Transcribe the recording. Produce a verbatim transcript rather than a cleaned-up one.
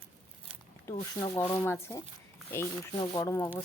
একটু উষ্ণ গরম আছে, এই উষ্ণ গরম অবস্থা।